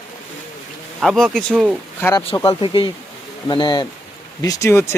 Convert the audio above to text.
আবহাওয়া কিছু খারাপ, সকাল থেকেই মানে বৃষ্টি হচ্ছে।